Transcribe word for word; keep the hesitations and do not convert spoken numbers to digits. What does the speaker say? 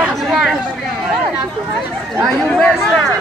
Are you ready?